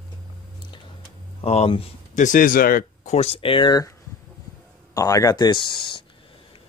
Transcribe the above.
This is a Corsair. I got this.